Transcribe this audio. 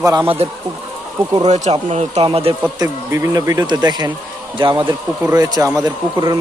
আবার আমাদের পুকুর রয়েছে, আপনারা তো আমাদের প্রত্যেক বিভিন্ন ভিডিওতে দেখেন যে আমাদের পুকুর রয়েছে। আমাদের পুকুরের।